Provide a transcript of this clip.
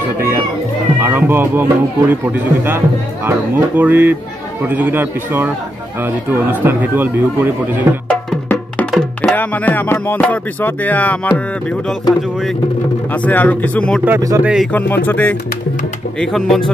পিছতে ইয়াত আৰম্ভ হ'ব মৌকুঁৱৰী প্ৰতিযোগিতা আৰু মৌকুঁৱৰী প্ৰতিযোগিতাৰ পিছৰ যিটো অনুষ্ঠান, সেইটো হ'ল বিহু কুঁৱৰী প্ৰতিযোগিতা। এয়া মানে আমাৰ মঞ্চৰ পিছত এয়া আমাৰ বিহু দল সাজু হৈ আছে আৰু কিছু মুহূৰ্তৰ পিছতে এইখন মঞ্চতে।